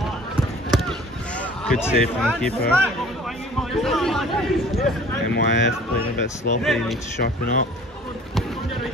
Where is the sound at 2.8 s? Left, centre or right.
Centre.